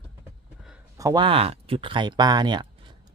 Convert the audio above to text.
เพราะว่าจุดไข่ปลาเนี่ย